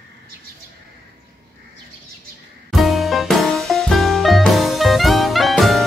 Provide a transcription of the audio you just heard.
(no speech)